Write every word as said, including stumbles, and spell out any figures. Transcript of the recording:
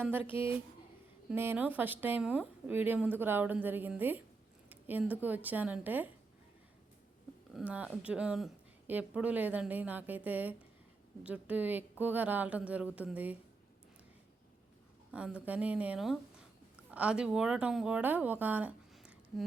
అందరికీ నేను first time video ముందుకు రావడం జరిగింది. ఎందుకు వచ్చానంటే నా జు ఎప్పుడూ లేదండి, నాకైతే జుట్టు ఎక్కువగా రాలటం జరుగుతుంది. అందుకని నేను అది ఊడటం కూడా ఒక.